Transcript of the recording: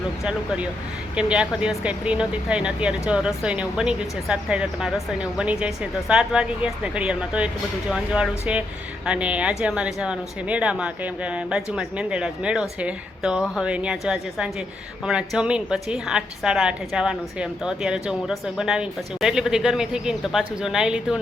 Blog ચાલુ કર્યો, કેમ કે આખો દિવસ કંઈ ફ્રી નહોતી થઈ ને અત્યારે જો રસોઈને એવું બની ગયું છે. 7 થાય તો તમારે રસોઈને એવું બની જાય છે. તો 7 વાગી ગયા છે ને ઘડિયાળમાં, તો એટલું બધું જો અંજવાળું છે. અને આજે અમારે જવાનું છે મેળામાં, કેમ કે બાજુમાં જ મેંદરડા જ મેળો છે. તો હવે ત્યાં જો આજે સાંજે હમણાં જમીન પછી 8, 8:30 જવાનું છે એમ. તો અત્યારે જો હું રસોઈ બનાવીને પછી એટલી બધી ગરમી થઈ ગઈ ને તો પાછું જો નાહી લીધું.